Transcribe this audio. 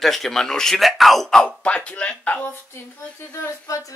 Tește mănușile, au, au, patile, au. Poftim, poate doare spatele.